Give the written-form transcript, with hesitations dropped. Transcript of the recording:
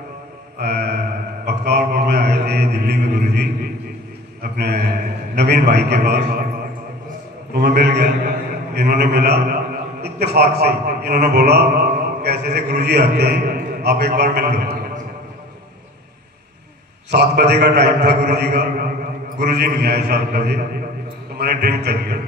बख्तावरपुर में आए थे दिल्ली में गुरुजी अपने नवीन भाई के पास, तो मैं मिल गया। इन्होंने मिला इत्तेफाक से, इन्होंने बोला कैसे से गुरुजी आते हैं, आप एक बार मिल लो। 7 बजे का टाइम था गुरुजी का, गुरुजी नहीं आए 7 बजे, तो मैंने ड्रिंक कर लिया।